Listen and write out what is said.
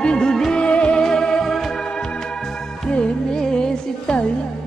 බිඳුනේ ප්‍රේමේ සිතයි.